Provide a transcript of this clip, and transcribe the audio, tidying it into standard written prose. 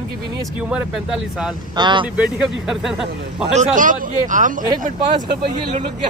की भी नहीं, इसकी उम्र है 45 साल। हाँ। अपनी बेटी का भी कर देना। 5 साल बाद ये, एक मिनट, 5 साल बाद ये लुढ़क गया।